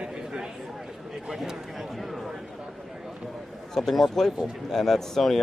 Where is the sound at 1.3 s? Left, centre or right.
Centre.